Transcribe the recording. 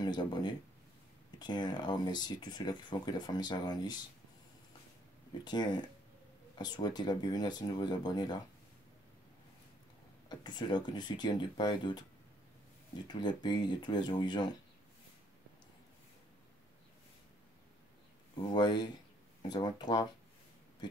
Mes abonnés, je tiens à remercier tous ceux-là qui font que la famille s'agrandisse. Je tiens à souhaiter la bienvenue à ces nouveaux abonnés-là, à tous ceux-là qui nous soutiennent de part et d'autre, de tous les pays, de tous les horizons. Vous voyez, nous avons trois.